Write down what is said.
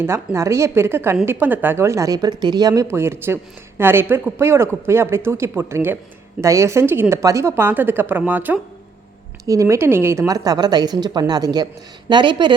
தான். நிறைய பேருக்கு கண்டிப்பாக அந்த தகவல் நிறைய பேருக்கு தெரியாமல் போயிருச்சு. நிறைய பேர் குப்பையோட குப்பையை அப்படியே தூக்கி போட்டுறீங்க. தயவு செஞ்சு இந்த பதிவை பார்த்ததுக்கப்புறமாச்சும் இனிமேட்டு நீங்கள் இது மாதிரி தவற தயவு செஞ்சு பண்ணாதீங்க. நிறைய பேர்.